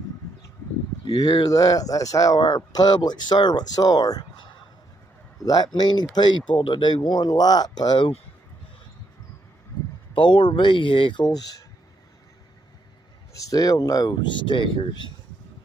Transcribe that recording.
You hear that? That's how our public servants are. That many people to do one light pole, 4 vehicles, still no stickers.